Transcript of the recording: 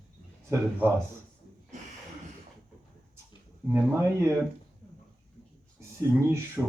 Серед вас. Немає сильнішого.